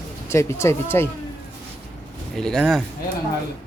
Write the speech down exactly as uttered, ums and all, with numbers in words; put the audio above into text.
Pichay, pichay, pichay. Hili ka na. Ayan ang hal.